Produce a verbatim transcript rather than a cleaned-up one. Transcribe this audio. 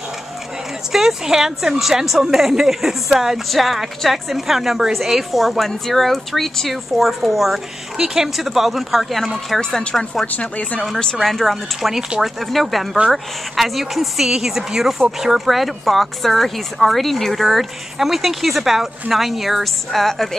This handsome gentleman is uh, Jack. Jack's impound number is A four one zero three two four four. He came to the Baldwin Park Animal Care Center, unfortunately, as an owner surrender on the twenty-fourth of November. As you can see, he's a beautiful purebred boxer. He's already neutered, and we think he's about nine years uh, of